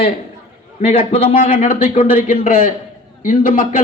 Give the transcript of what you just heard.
மிக அற்புதமாக நடத்தி கொண்டிருக்கின்ற இந்து மக்கள்.